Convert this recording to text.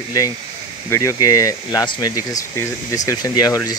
Link video के last में description दिया है और।